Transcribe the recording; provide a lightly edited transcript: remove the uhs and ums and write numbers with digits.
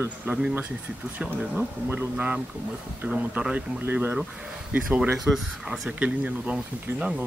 Las mismas instituciones, ¿no? Como el UNAM, como es el Tec de Monterrey, como el Ibero, y sobre eso es hacia qué línea nos vamos inclinando.